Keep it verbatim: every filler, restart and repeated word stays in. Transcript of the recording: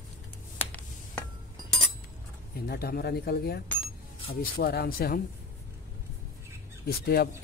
ये नट हमारा निकल गया। अब इसको आराम से हम इस पे अब।